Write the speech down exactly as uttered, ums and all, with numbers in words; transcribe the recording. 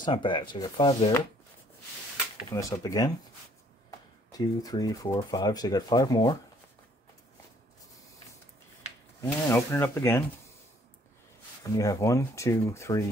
It's not bad. So you got five there. Open this up again. Two, three, four, five. So you got five more. And open it up again. And you have one, two, three,